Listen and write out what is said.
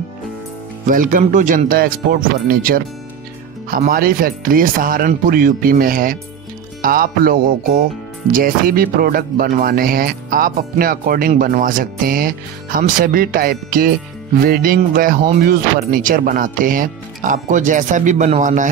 Welcome to Janta export furniture. हमारी factory Saharanpur UP में है। आप लोगों को जैसे भी प्रोडक्ट बनवाने हैं आप अपने अकॉर्डिंग बनवा सकते हैं। हम सभी टाइप के वेडिंग व home use furniture बनाते हैं। आपको जैसा भी बनवाना है।